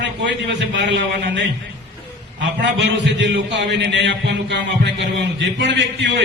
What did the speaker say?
કોઈ દિવસે બહાર લાવવાના નહીં. આપણા ભરોસે જે લોકો આવે ને ન્યાય આપવાનું કામ આપણે કરવાનું. જે પણ વ્યક્તિ હોય.